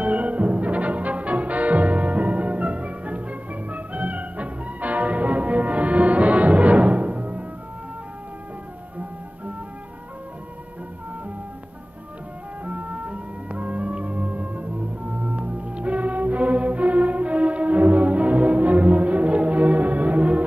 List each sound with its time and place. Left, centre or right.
0.0 s music: right
12.6 s music: right